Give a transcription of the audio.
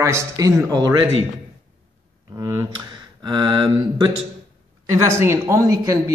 Priced in already. But investing in Omni can be